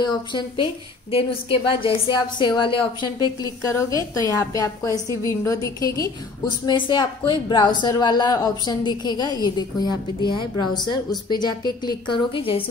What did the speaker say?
Option पे। Then उसके बाद जैसे आप सेव वाले ऑप्शन पे क्लिक करोगे तो यहाँ पे आपको ऐसी विंडो दिखेगी, उसमें से आपको एक ब्राउजर वाला ऑप्शन दिखेगा। ये देखो यहाँ पे दिया है ब्राउजर, उस पे जाके क्लिक करोगे। जैसे